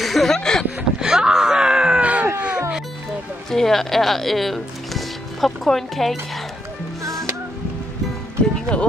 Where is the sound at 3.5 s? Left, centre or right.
Centre.